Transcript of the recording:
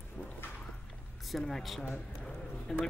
Cinemax shot. And look.